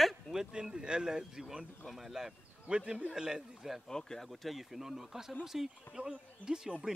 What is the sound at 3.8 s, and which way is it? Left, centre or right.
Speech, centre.